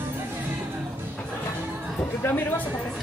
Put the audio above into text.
Dami ruwa sa kape.